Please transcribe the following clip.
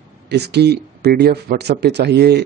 इसकी PDF WhatsApp पे चाहिए।